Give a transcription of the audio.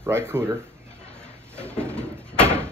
Ry Cooder.